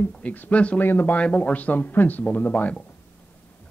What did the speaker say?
Explicitly in the Bible or some principle in the Bible.